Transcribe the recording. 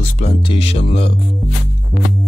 Plantation love.